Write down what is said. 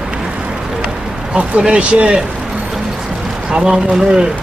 박근혜 씨의 담화문을.